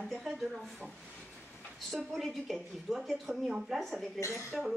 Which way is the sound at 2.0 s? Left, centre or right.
Centre.